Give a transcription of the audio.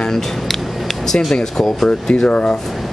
And same thing as Culprit. These are off.